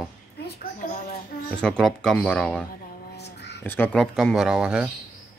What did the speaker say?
इसका क्रॉप कम भरा हुआ है, इसका क्रॉप कम भरा हुआ है।